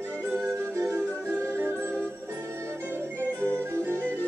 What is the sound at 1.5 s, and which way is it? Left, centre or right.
Music, right.